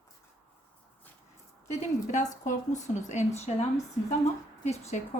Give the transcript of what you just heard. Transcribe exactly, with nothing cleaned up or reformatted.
Dediğim gibi biraz korkmuşsunuz, endişelenmişsiniz ama hiçbir şey korkmayın.